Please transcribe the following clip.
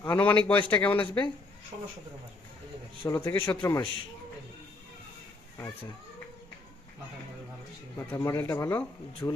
আনুমানিক বয়সটা কেমন আসবে? 16-17 মাস। এই যে দেখেন। 16 থেকে 17 মাস। এই যে। আচ্ছা। মাথার মডেল ভালো, শিং। মাথার মডেলটা ভালো, ঝুল।